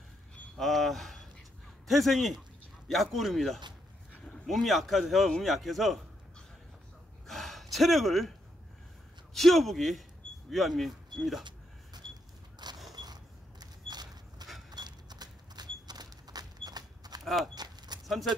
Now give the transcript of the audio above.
태생이 약골입니다. 몸이 약해서 체력을 키워보기 위함입니다. 3세트.